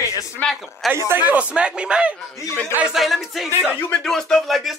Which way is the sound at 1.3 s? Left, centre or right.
Centre.